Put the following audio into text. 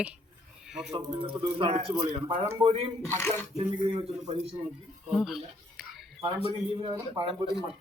മൊത്തം ഇന്നത്തെ ദിവസം അടിച്ചു പൊളിയാണ്. പഴംപൊരിയും മട്ടൺ ചെമ്മിക്കറിയും വെച്ചൊന്ന് പരീക്ഷ നോക്കി, കുഴപ്പമില്ല. പഴംപൊരിയും ബീഫിന് പഴംപൊരിയും.